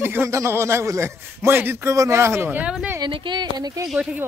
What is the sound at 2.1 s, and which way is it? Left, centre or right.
Speech, right.